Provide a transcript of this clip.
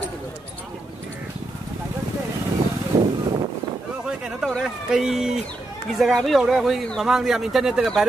ꯑꯗꯣ ꯑꯩꯈꯣꯏ ꯀꯩꯅꯣ ꯇꯧꯔꯦ, ꯀꯩꯒꯤ ꯖꯒꯥꯗꯣ ꯌꯧꯔꯦ꯫ ꯑꯩꯈꯣꯏ ꯃꯃꯥꯡꯗ ꯌꯥꯝ ꯏꯟꯇꯔꯅꯦꯠꯇꯒ ꯚꯥꯏꯔꯦꯜ।